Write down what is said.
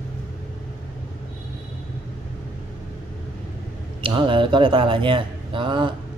Đó là có data lại nha. Đó.